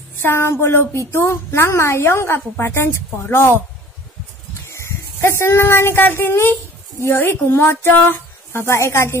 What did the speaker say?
97 nang Mayong, Kabupaten Jepara. Kesenengane Kartini yaiku maca. Bapake Kartini.